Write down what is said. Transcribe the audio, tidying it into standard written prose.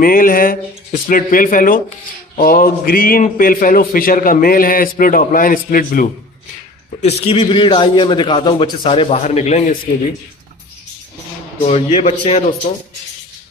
Mail है split पेल fellow, और green पेल fellow Fisher का मेल है split opaline split blue. तो इसकी भी ब्रीड आई है, मैं दिखाता हूँ, बच्चे सारे बाहर निकलेंगे इसके भी। तो ये बच्चे हैं दोस्तों।